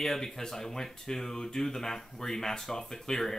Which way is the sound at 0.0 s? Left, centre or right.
Centre.